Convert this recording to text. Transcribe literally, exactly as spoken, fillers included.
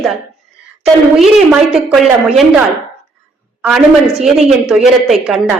தன் உயிரை மாய்த்துக் கொள்ள முயன்றாள். அனுமன் சீதையின் துயரத்தை கண்டான்.